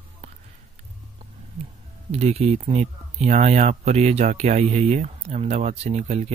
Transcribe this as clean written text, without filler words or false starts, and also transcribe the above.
देखिए इतनी यहाँ पर ये जाके आई है, ये अहमदाबाद से निकल के।